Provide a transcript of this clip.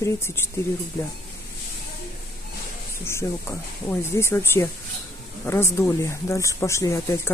34 рубля. Сушилка. Ой, здесь вообще раздолье. Дальше пошли опять.